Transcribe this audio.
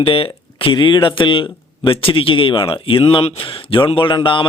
കിരീടത്തിൽ വെച്ചിരിക്കുകയുമാണ്. ഇന്നും John Paul രണ്ടാമൻ.